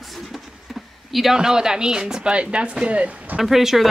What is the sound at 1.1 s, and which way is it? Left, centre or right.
Speech, centre.